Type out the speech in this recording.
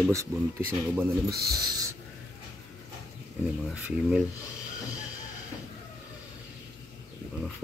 Boss, buntis ng uban na boss. Ini mga female. Mga.